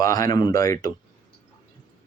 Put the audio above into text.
വാഹനമുണ്ടായിട്ടും.